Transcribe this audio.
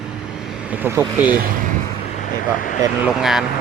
นี่ทุกๆปี นี่ก็เป็นโรงงาน